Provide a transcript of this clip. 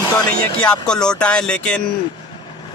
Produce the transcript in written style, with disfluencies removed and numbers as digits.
तो नहीं है कि आपको लौटाएं, लेकिन।